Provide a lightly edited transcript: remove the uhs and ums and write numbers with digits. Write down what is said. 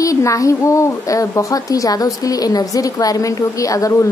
ना ही वो बहुत ही ज़्यादा उसके लिए एनर्जी रिक्वायरमेंट होगी। अगर वो